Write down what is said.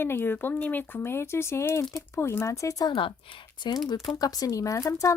율봄님이 구매해주신 택포 27,000원, 즉 물품값은 23,000원.